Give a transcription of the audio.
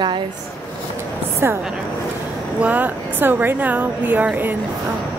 Guys, so right now we are in, oh.